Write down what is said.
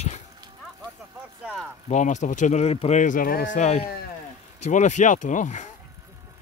Forza, forza! Boh, ma sto facendo le riprese, allora sai. Ci vuole fiato, no?